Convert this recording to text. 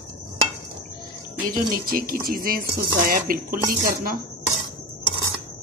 ये जो नीचे की चीज़ें, इसको ज़ाया बिल्कुल नहीं करना।